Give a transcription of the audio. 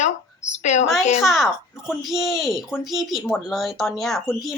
Spell ไม่ again. ค่ะ คุณพี่ คุณพี่ผิดหมดเลยตอนเนี้ย คุณพี่